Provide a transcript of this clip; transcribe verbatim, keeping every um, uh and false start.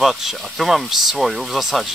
Zobaczcie, a tu mamy w słoju w zasadzie.